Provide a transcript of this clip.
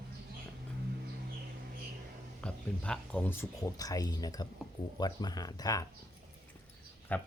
ครับเป็นพระของสุโขทัยนะครับกุวัดมหาธาตุ ครับ